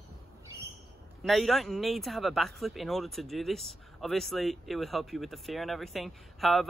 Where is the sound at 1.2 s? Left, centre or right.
Centre.